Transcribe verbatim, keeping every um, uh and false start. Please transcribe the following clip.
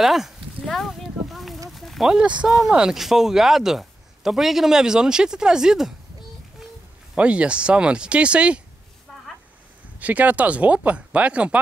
Não, vim acampar um negócio. Olha só, mano, que folgado. Então por que que não me avisou? Não tinha te trazido. Olha só, mano. Que que é isso aí? Barraca. Achei que era tuas roupas. Vai acampar.